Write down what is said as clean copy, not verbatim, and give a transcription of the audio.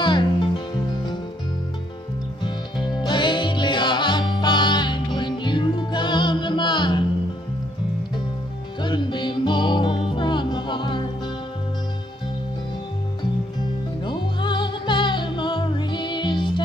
Lately I find when you come to mind, couldn't be more from the heart. You know how the memories